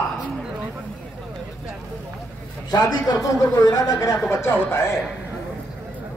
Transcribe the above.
शादी करतो तो इरादा करे तो बच्चा होता है।